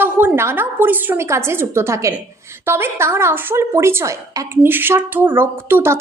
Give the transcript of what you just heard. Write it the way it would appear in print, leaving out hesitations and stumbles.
নানা পরিশ্রমী কাজে যুক্ত থাকেন। তবে তার আসল পরিচয় এক নিঃস্বার্থ রক্তদাতা।